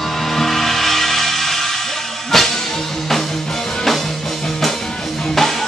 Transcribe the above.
(no speech)